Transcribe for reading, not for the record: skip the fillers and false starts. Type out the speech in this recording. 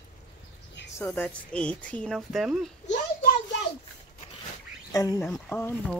So that's 18 of them. And I'm almost.